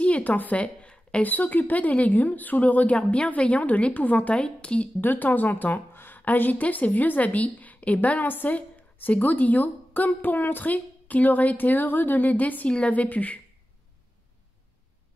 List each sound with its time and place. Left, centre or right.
0.0 s a woman's voice: left
4.4 s speech: left
5.0 s a woman's voice: left